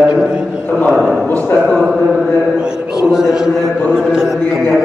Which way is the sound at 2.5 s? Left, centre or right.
Centre.